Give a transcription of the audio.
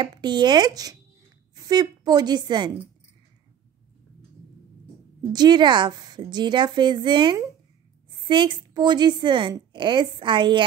Fth, fifth position. Giraffe. Giraffe is in sixth position.